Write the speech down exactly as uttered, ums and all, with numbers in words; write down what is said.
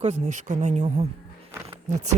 Знижка на нього. На це.